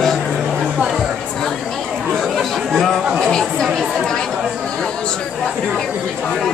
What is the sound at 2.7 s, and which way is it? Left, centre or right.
Chatter, centre.